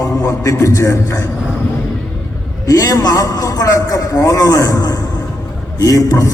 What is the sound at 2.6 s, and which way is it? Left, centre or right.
A man's voice, left.